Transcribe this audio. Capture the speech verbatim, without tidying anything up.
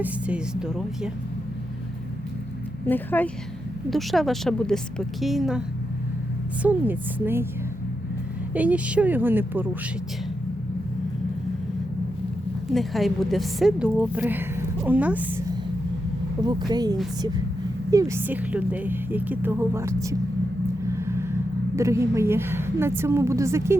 Щастя і здоров'я. Нехай душа ваша буде спокійна, сон міцний, і ніщо його не порушить. Нехай буде все добре у нас, в українців, і всіх людей, які того варті. Дорогі мої, на цьому буду закінчувати.